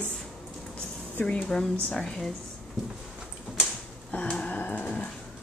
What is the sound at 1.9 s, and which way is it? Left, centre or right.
Speech, centre.